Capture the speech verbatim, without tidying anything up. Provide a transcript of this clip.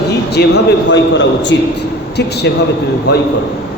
যেভাবে ভয় করা উচিত ঠিক সেভাবে তুমি ভয় করো।